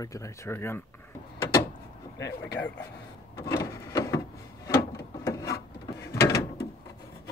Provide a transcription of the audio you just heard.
Regulator again. There we go.